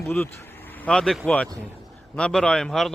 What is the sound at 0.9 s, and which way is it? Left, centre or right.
A man's voice, centre.